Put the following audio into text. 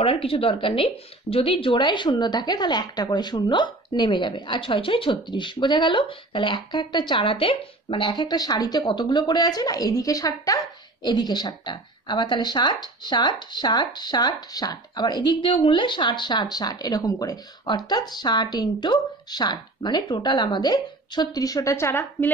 করার কিছু দরকার নেই। যদি জোড়ায় শূন্য থাকে তাহলে একটা করে শূন্য নেমে যাবে, আর 6 6 36, বোঝা গেল? তাহলে একটা একটা চারাতে মানে এক একটা শাড়িতে কতগুলো করে আছে না, এদিকে 60টা এদিকে 60টা, আবার তাহলে 60 60 60 60 60, আবার এদিক দিয়েও গুনলে 60 60 60 এরকম করে, অর্থাৎ 60 ইন্টু 60 মানে টোটাল আমাদের 3600টা চারা মিলে।